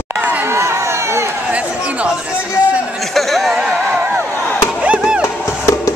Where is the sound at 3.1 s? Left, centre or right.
Centre.